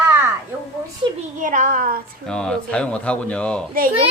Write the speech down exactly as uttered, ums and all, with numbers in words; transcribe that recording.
요거 십이 개라 어, 사용 못 하군요. 네,